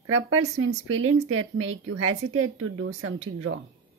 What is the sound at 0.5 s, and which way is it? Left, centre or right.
Speech, right.